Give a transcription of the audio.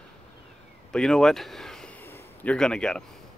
But you know what? You're going to get them.